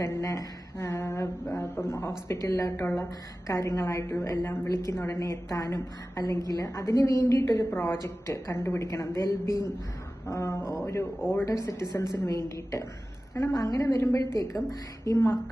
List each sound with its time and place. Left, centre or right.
0.0 s a woman's voice: left
3.4 s a woman's voice: left
5.2 s a woman's voice: left
7.7 s a woman's voice: left
13.3 s a woman's voice: left